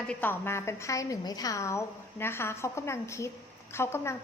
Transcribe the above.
ติดต่อมาเป็นไพ่หนึ่งไม้เท้านะคะเขากำลังคิดเขากำลัง